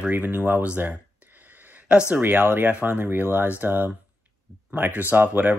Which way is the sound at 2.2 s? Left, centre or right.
Right.